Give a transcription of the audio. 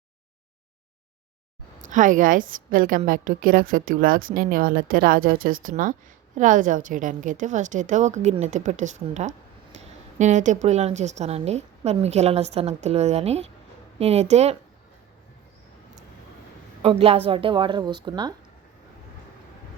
Hi guys, welcome back to Kirak Satti vlogs. నేను ఇవాళ అయితే రాజావ చేస్తున్నా. రాగిజావ చేయడానికి అయితే ఫస్ట్ అయితే ఒక గిన్నె అయితే పెట్టేసుకుంటా. నేనైతే ఎప్పుడు ఇలానే చేస్తానండి, మరి మీకు ఎలా నచ్చుతా నాకు తెలియదు, కానీ నేనైతే ఒక గ్లాస్ అంటే వాటర్ పోసుకున్నా.